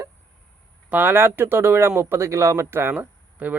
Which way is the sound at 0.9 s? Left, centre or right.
Right.